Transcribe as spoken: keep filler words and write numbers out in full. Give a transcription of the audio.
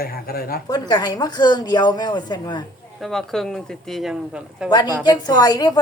หางก็ได้เนาะ เพิ่นก็ให้มาเครื่องเดียวแม่ว่าซั่นว่า แต่ว่าเครื่องหนึงสิตีหยังก็แต่ว่า วันนี้จังซอยเด้อ